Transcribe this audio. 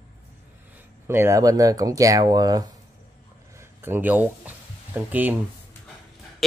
Này là ở bên cổng chào Cần Giuộc, Tân Kim.